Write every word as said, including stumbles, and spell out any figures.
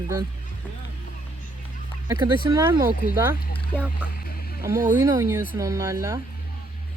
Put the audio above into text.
Arkadaşın var mı okulda? Yok. Ama oyun oynuyorsun onlarla.